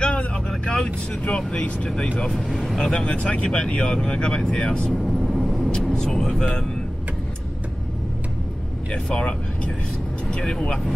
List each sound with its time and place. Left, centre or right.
0.0 s vehicle: centre
1.5 s speech: centre
2.3 s speech: centre
2.8 s speech: centre
5.2 s vehicle: centre
5.7 s speech: centre
8.9 s speech: left
10.3 s speech: centre